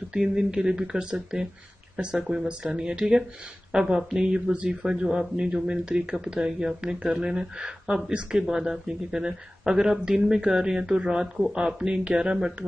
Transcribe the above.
तो 3 दिन के लिए भी कर सकते हैं, ऐसा कोई मसला नहीं है, ठीक है। अब आपने ये वजीफ़ा जो आपने जो मैंने तरीका बताया ये आपने कर लेना है। अब इसके बाद आपने क्या करना है, अगर आप दिन में कर रहे हैं तो रात को आपने 11 मरतबा।